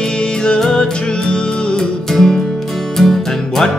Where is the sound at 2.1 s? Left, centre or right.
Centre.